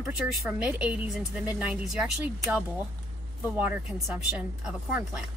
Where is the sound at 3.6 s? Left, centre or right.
Centre.